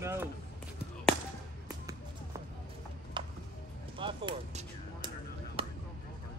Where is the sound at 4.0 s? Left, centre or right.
Centre.